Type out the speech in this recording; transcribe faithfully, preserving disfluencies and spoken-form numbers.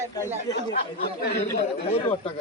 ഒരു വട്ടം.